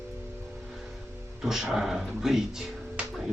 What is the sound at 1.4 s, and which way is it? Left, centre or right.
Speech, centre.